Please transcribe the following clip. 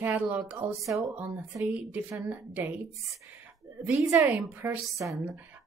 Catalog also on 3 different dates. These are in person.